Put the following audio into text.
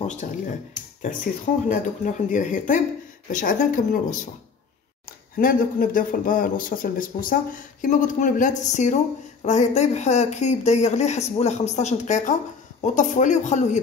تاع ال citron. هنا دوك نروح نديره يطيب باش عاد نكملوا الوصفة. هنا دوك نبداو في الوصفة البسبوسه. كما قلت لكم البنات، ال sirop راه يطيب، كي يبدا يغلي حسبوا له 15 دقيقة وطفوا عليه وخلوه.